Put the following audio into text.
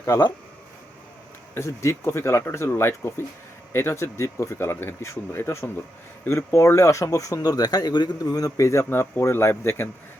Colour, এটা হচ্ছে deep coffee কালারটা, এটা হচ্ছে লাইট কফি, এটা হচ্ছে deep coffee colour. দেখেন কি সুন্দর, এটা সুন্দর। এগুলি পরলে অসম্ভব সুন্দর দেখায়। এগুলি কিন্তু বিভিন্ন পেজে আপনারা পরে লাইভ দেখেন।